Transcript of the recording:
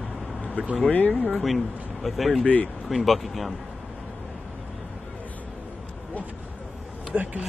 The Queen? Queen, I think. Queen Bee. Queen Buckingham. That guy.